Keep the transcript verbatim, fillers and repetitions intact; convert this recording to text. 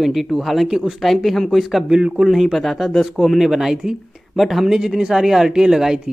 बाईस। हालांकि उस टाइम पे हमको इसका बिल्कुल नहीं पता था, दस को हमने बनाई थी, बट हमने जितनी सारी R T I लगाई थी।